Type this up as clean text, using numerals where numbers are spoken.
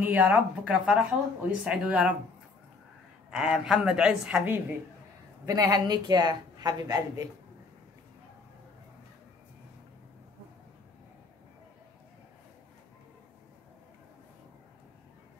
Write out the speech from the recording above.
يا رب بكره فرحه ويسعده يا رب. محمد عز حبيبي، ربنا يهنيك يا حبيب قلبي.